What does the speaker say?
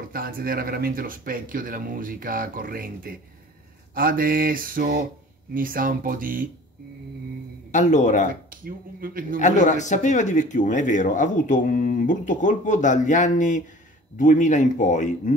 Importanza ed era veramente lo specchio della musica corrente. Adesso mi sa un po' di Allora, sapeva di vecchiume, è vero, ha avuto un brutto colpo dagli anni 2000 in poi.